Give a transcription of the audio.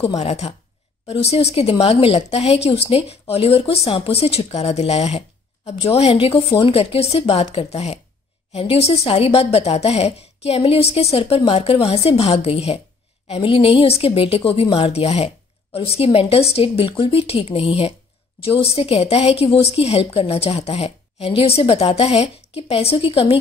को मारा था, पर उसे उसके दिमाग में लगता है कि उसने ओलिवर को सांपों से छुटकारा दिलाया है। अब जो हेनरी को फोन करके उससे बात करता है। हेनरी उसे सारी बात बताता है कि एमिली उसके सर पर मारकर वहां से भाग गई है। एमिली ने ही उसके बेटे को भी मार दिया है और उसकी मेंटल स्टेट बिल्कुल भी ठीक नहीं है। जो उससे कहता है कि वो उसकी हेल्प करना चाहता है। हेनरी उसे बताता है कि पैसों की कमी।